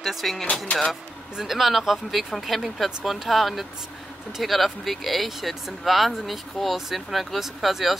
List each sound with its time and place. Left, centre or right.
0.0 s speech: centre